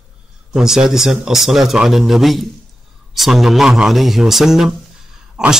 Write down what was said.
وسادسا الصلاة على النبي صلى الله عليه وسلم.